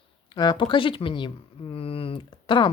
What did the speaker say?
Покажіть мені, Трамп.